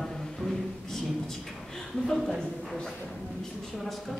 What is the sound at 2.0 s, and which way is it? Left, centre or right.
Speech, centre.